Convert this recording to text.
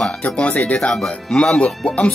Ca Conseil d'État ba, membre bu am.